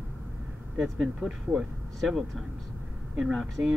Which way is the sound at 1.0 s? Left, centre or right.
Centre.